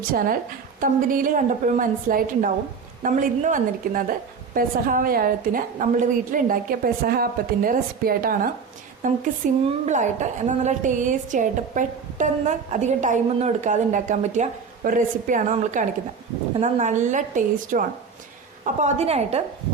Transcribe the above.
Channel തമ്പനിയിൽ കണ്ടപ്പോഴും മനസ്സിലായിട്ടുണ്ടാവും, നമ്മൾ ഇന്ന് വന്നിരിക്കുന്നത് പെസഹ വ്യാഴത്തിന് നമ്മുടെ വീട്ടിലുണ്ടാക്കിയ പെസഹ അപ്പത്തിന്റെ റെസിപ്പി ആയിട്ടാണ്. നമുക്ക് സിമ്പിളായിട്ട് എന്നാൽ നല്ല ടേസ്റ്റി ആയിട്ട് പെട്ടെന്ന് അധികം ടൈമൊന്നും എടുക്കാതെ ഉണ്ടാക്കാൻ പറ്റിയ ഒരു റെസിപ്പിയാണ് നമ്മൾ കാണിക്കുന്നത്. എന്നാൽ നല്ല ടേസ്റ്റുമാണ്. അപ്പോൾ അതിനായിട്ട്